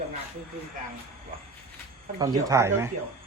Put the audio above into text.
ท่อนสุดท้ายไหม